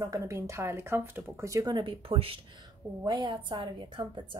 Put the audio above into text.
Not going to be entirely comfortable because you're going to be pushed way outside of your comfort zone.